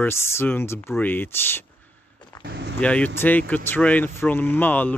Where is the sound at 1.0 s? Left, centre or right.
Left.